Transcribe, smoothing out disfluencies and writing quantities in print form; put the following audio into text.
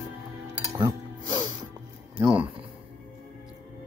Joo.